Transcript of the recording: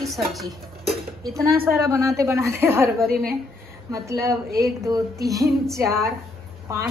सब्जी। इतना सारा बनाते बनाते हर बारी में मतलब 1 2 3 4 5।